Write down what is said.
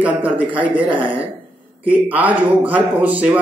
अंतर दिखाई दे रहा है कि आज वो घर पहुंच सेवा।